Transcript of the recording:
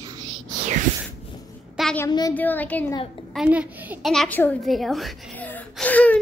Daddy, I'm gonna do it like in an actual video.